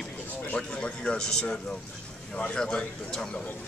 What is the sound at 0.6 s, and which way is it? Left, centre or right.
Speech, centre.